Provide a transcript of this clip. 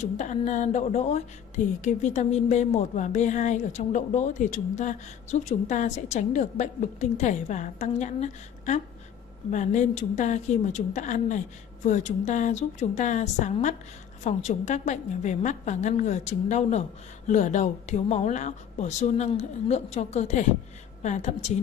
Chúng ta ăn đậu đỗ ấy, thì cái vitamin B1 và B2 ở trong đậu đỗ thì chúng ta giúp chúng ta sẽ tránh được bệnh đục tinh thể và tăng nhãn áp. Và nên chúng ta khi mà chúng ta ăn này, vừa chúng ta giúp chúng ta sáng mắt, phòng chống các bệnh về mắt và ngăn ngừa chứng đau nở, lửa đầu, thiếu máu não, bổ sung năng lượng cho cơ thể và thậm chí.